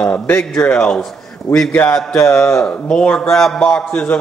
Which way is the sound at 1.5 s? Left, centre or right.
Left.